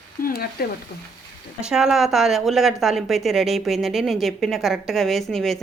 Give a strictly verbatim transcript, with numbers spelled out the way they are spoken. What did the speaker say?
అట్టే పట్టుకో. మసాలా తా ఉల్లగడ్డ తాలింపు అయితే రెడీ అయిపోయిందండి. నేను చెప్పిన కరెక్ట్గా వేసి వేసి.